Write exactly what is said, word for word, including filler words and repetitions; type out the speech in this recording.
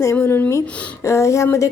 नाही, म्हणून मी ह्यामध्ये.